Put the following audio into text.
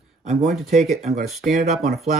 I'm going to take it, I'm going to stand it up on a flat